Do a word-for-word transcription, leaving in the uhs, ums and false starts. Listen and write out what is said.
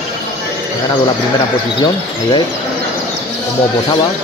Ha ganado la primera posición, ahí veis cómo posaba.